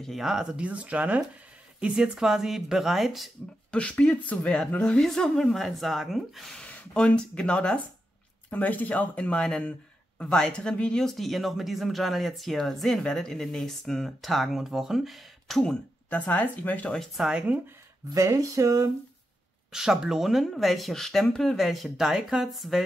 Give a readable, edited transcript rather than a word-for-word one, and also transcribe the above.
Ja, also dieses Journal ist jetzt quasi bereit, bespielt zu werden, oder wie soll man mal sagen. Und genau das möchte ich auch in meinen weiteren Videos, die ihr noch mit diesem Journal jetzt hier sehen werdet in den nächsten Tagen und Wochen, tun. Das heißt, ich möchte euch zeigen, welche Schablonen, welche Stempel, welche Die-Cuts,